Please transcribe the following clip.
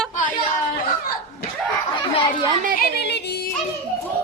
Hayır. Meryem ebeledi.